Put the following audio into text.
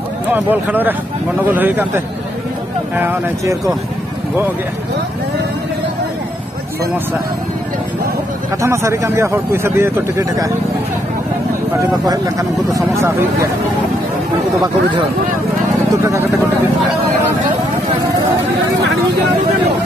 ᱱᱚᱜᱼᱚᱭ ᱵᱚᱞ ᱠᱷᱮᱞᱳ ᱨᱮ ᱜᱚᱱᱰᱚᱜᱳᱞ ᱦᱩᱭ ᱟᱠᱟᱱ ᱛᱮ ᱚᱱᱮ ᱪᱮᱭᱟᱨ ᱠᱚ ᱜᱚᱜ ᱠᱮᱜᱼᱟ᱾ ᱥᱚᱢᱚᱥᱥᱟ᱾ ᱠᱟᱛᱷᱟ ᱢᱟ ᱥᱟᱹᱨᱤ ᱠᱟᱱ ᱜᱮᱭᱟ, ᱦᱚᱲ ᱯᱚᱭᱥᱟ ᱫᱤᱭᱮ ᱠᱚ ᱴᱤᱠᱤᱴ ᱟᱠᱟᱫᱼᱟ᱾ ᱯᱟᱨᱴᱤ ᱵᱟᱠᱚ ᱦᱮᱡ ᱞᱮᱱᱠᱷᱟᱱ ᱩᱱᱠᱩ ᱫᱚ ᱥᱚᱢᱚᱥᱥᱟ ᱦᱩᱭᱩᱜ ᱜᱮᱭᱟ, ᱩᱱᱠᱩ ᱫᱚ ᱵᱟᱠᱚ ᱵᱩᱡᱷᱟᱹᱣᱟ᱾ 70 ᱴᱟᱠᱟ ᱠᱟᱛᱮ ᱠᱚ ᱴᱤᱠᱤᱴ ᱟᱠᱟᱫᱼᱟ᱾